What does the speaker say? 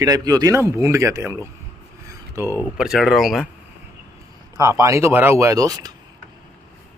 Type की होती है ना, भूंड कहते हैं हम लोग। तो ऊपर चढ़ रहा हूँ मैं। हाँ, पानी तो भरा हुआ है दोस्त।